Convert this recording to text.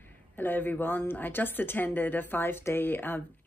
Hello everyone. I just attended a 5-day